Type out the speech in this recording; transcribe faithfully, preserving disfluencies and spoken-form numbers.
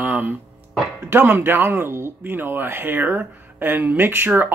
Um, dumb them down, you know, a hair, and make sure.